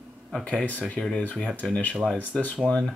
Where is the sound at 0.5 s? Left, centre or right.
Centre.